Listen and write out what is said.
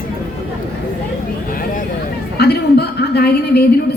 അതിനു മുമ്പ് ആ ഗായകനെ വേദിയിലോട്ട്.